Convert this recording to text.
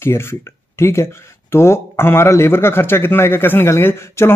Feet, ठीक है। तो हमारा लेबर का खर्चा कितना आएगा, कैसे निकालेंगे, चलो।